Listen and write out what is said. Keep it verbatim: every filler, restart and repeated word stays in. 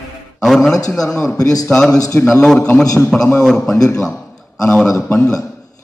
அவர் நினச்சிருந்தாருன்னா ஒரு பெரிய ஸ்டார் வச்சுட்டு நல்ல ஒரு கமர்ஷியல் படமாக அவர் பண்ணியிருக்கலாம். ஆனால் அவர் அது பண்ணல.